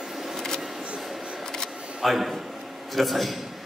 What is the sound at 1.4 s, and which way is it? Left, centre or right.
Single-lens reflex camera, centre.